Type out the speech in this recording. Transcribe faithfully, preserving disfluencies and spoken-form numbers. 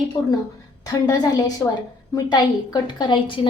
पूर्ण थंड झाल्याशिवाय मिठाई कट करायची.